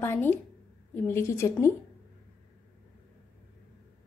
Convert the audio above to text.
पानी, इमली की चटनी।